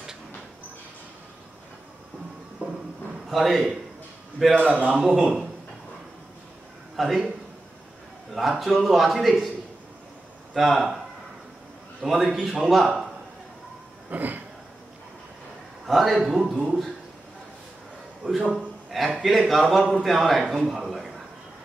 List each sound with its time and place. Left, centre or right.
3.3 s a man's voice: centre
4.6 s a man's voice: right
4.8 s a man's voice: centre
7.0 s a man's voice: centre
8.4 s a man's voice: centre
10.5 s a man's voice: centre
12.0 s a man's voice: centre
14.1 s a sound: right
15.9 s a man's voice: centre
18.2 s a man's voice: centre